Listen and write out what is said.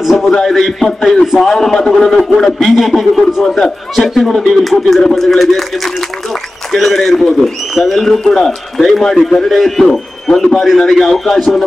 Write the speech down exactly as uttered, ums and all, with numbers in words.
ಸಮುದಾಯದ ಇಪ್ಪತ್ತೈದು ಸಾವಿರ ಮತಗಳನ್ನು ಕೂಡ ಬಿಜೆಪಿಗೆ ಕೊಡಿಸುವಂತ ಶಕ್ತಿಗಳು ನೀವು ಇಲ್ಲಿ ಕೂತಿದ್ದೀರ ಬಂಧುಗಳೇ. ವೇದಿಕೆ ಮೇಲೆ ಇರ್ಬೋದು, ಕೆಳಗಡೆ ಇರ್ಬೋದು, ತಾವೆಲ್ಲರೂ ಕೂಡ ದಯಮಾಡಿ ಕರಡೆ ಎತ್ತು ಒಂದು ಬಾರಿ ನನಗೆ ಅವಕಾಶವನ್ನು.